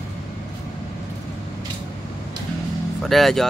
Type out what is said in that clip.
Và đây là giò.